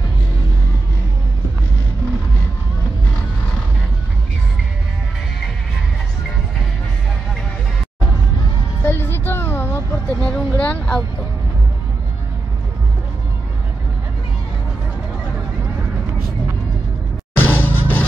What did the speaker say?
Felicito a mi mamá por tener un gran auto.